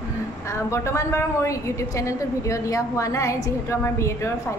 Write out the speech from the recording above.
বৰ্তমান বাৰু মোৰ ইউটিউব চেনেলটোত ভিডিঅ' দিয়া হোৱা নাই, যিহেতু আমাৰ বিএডৰ।